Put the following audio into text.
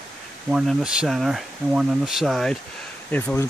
One in the center and one on the side. If it was